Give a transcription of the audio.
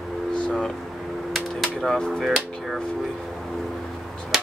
So take it off very carefully. It's not